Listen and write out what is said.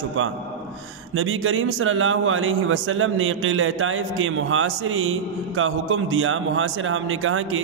छुपा। नबी करीम सल्लल्लाहु अलैहि वसल्लम ने क़िला ताइफ के मुहासरे का हुक्म दिया। मुहासरा हमने कहा कि।